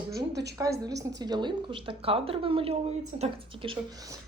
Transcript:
Вже не дочекаюсь, дивлюсь на цю ялинку, вже так кадр вимальовується. Так, це тільки що.